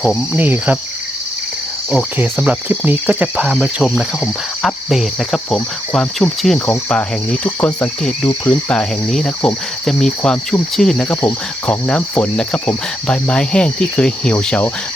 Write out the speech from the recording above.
ผมนี่ครับ โอเคสำหรับคลิปนี้ก็จะพามาชมนะครับผมอัปเดตนะครับผมความชุ่มชื่นของป่าแห่งนี้ทุกคนสังเกตดูพื้นป่าแห่งนี้นะครับผมจะมีความชุ่มชื่นนะครับผมของน้ำฝนนะครับผมใบไม้แห้งที่เคยเหี่ยวเฉา